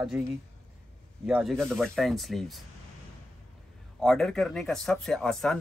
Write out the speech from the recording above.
आ जाएगी, ये आ जाएगा दुपट्टा and sleeves. Order करने का सबसे आसान।